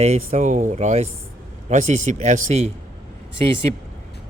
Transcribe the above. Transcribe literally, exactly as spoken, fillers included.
โซ่ร้อย ร้อยสี่สิบ แอล ซี สี่สิบ